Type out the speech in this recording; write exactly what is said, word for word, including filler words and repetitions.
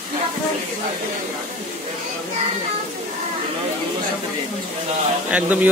একদম।